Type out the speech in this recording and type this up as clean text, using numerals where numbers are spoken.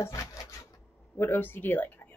What OCD like I am.